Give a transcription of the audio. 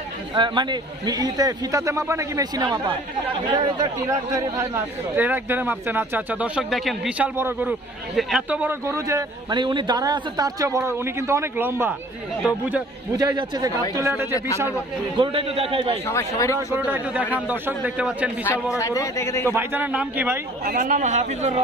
মানে ইতে ফিতাতে মাপা নাকি মেশিনে মাপা? ট্রাক ধরে ভাই মাপছে। ট্রাক ধরে মাপছেন। আচ্ছা আচ্ছা, দর্শক দেখেন বিশাল বড় গরু, যে এত বড় গরু যে মানে উনি দাঁড়ায় আছে তার চেয়েও বড়, উনি কিন্তু অনেক লম্বা। তো বুঝাই যাচ্ছে যে গাবতলী হাটে যে বিশাল গরুটা একটু দেখাই ভাই, গরুটা একটু দেখান। দর্শক দেখতে পাচ্ছেন বিশাল বড় গরু। তো ভাইজানের নাম কি ভাই? আমার নাম হাফিজুর।